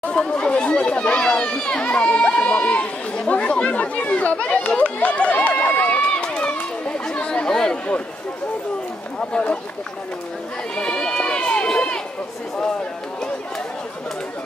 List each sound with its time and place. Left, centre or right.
0.0 s speech: centre
4.6 s run: left
7.1 s chatter: left
9.3 s speech: left
10.8 s speech: centre